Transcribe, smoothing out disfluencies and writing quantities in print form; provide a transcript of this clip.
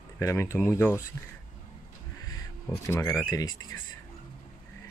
Temperamento muy dócil, ótimas características.